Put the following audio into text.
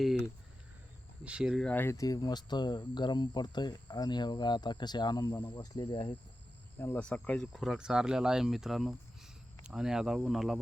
शरीर आहे ते मस्त गरम पडतंय. आणि हे बघा, आता कसे आनंदानं बसलेले आहेत. त्यांना सकाळीच खुराक चारलेला आहे मित्रांनो आणि आता उन्हाला.